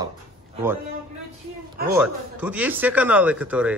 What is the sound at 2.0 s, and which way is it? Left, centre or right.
Speech, centre.